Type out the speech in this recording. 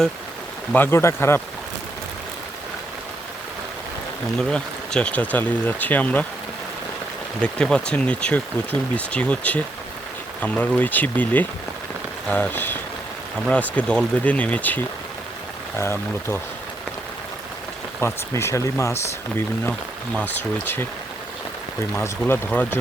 ভাগ্যটা খারাপ। বন্ধুরা, চেষ্টা চালিয়ে যাচ্ছি আমরা। দেখতে পাচ্ছেন নিশ্চয়ই প্রচুর বৃষ্টি হচ্ছে। আমরা রয়েছি বিলে, আর আমরা আজকে দল বেঁধে নেমেছি। মূলত পাঁচমিশালি মাছ, বিভিন্ন মাছ রয়েছে, ওই মাছগুলো ধরার জন্য।